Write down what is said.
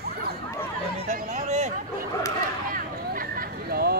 Mình thay quần áo đi.